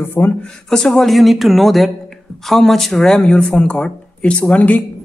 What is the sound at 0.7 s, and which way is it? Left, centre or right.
Speech, centre.